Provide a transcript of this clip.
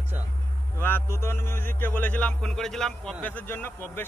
আচ্ছা। এবার তোতন মিউজিককে বলেছিলাম, ফোন করেছিলাম পপ বেসের জন্য, পপ বেস।